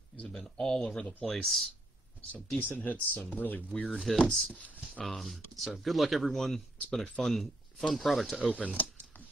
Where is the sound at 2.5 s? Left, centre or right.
Left.